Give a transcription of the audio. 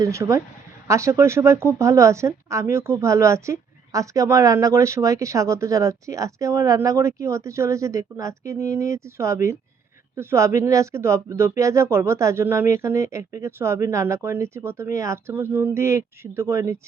সবাই? আশা করি সবাই খুব ভালো আছেন। আমিও খুব ভালো আছি। আজকে আমার রান্নাঘরে সবাইকে স্বাগত জানাচ্ছি। আজকে আমার রান্নাঘরে কি হতে চলেছে দেখুন। আজকে নিয়ে নিয়েছি সয়াবিন। তো সয়াবিনের আজকে দোপেঁয়াজা করবো, তার জন্য আমি এখানে এক প্যাকেট সয়াবিন রান্না করে নিচ্ছি। প্রথমে হাফ চামচ নুন দিয়ে একটু সিদ্ধ করে নিচ্ছি।